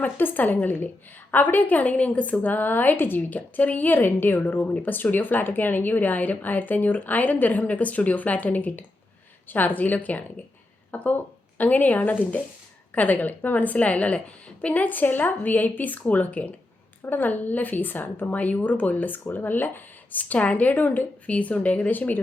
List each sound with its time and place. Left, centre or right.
0.0 s a woman's voice: left